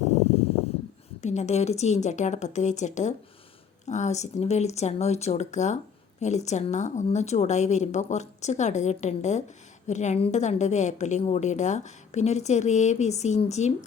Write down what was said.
പിന്നെ അതേ ഒരു ചീഞ്ചട്ടി അടുപ്പത്ത് വെച്ചിട്ട് ആവശ്യത്തിന് വെളിച്ചെണ്ണ ഒഴിച്ച് കൊടുക്കുക. വെളിച്ചെണ്ണ ഒന്ന് ചൂടായി വരുമ്പോൾ കുറച്ച് കടുക് ഇട്ടിട്ടുണ്ട്. ഒരു 2 തണ്ട് വേപ്പിലയും കൂടി ഇടുക. പിന്നെ ഒരു ചെറിയ പീസ് ഇഞ്ചിയും.